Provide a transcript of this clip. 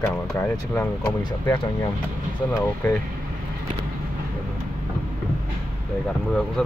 Cả mọi cái chức năng Quang Minh sẽ test cho anh em rất là ok. Đây gạt mưa cũng rất.